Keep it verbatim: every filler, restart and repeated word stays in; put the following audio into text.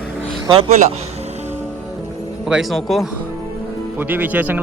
കുഴപ്പമില്ല. അപ്പോൾ ഗൈസ് നോക്കൂ, പുതിയ വിശേഷങ്ങൾ.